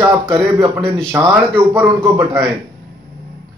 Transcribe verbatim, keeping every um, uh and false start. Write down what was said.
आप करें भी अपने निशान के ऊपर उनको बैठाएं।